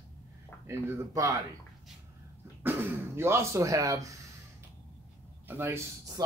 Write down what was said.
into the body. You also have a nice